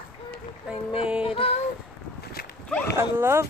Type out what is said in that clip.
I made a love